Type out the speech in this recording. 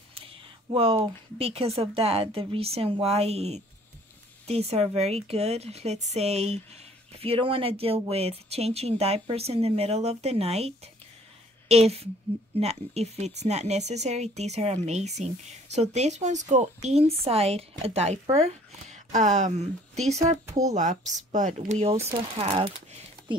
Well, because of that, the reason why these are very good, let's say if you don't want to deal with changing diapers in the middle of the night, if it's not necessary, these are amazing. So these ones go inside a diaper. These are pull-ups, but we also have the